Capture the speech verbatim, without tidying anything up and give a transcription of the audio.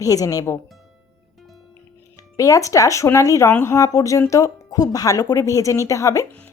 ভেজে নেব। পেঁয়াজটা সোনালি রং হওয়া পর্যন্ত খুব ভালো করে ভেজে নিতে হবে।